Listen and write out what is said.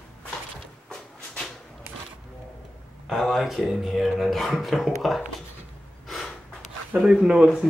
I like it in here and I don't know why. I don't even know what this